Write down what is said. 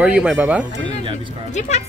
Are you, my baba? Did you pack?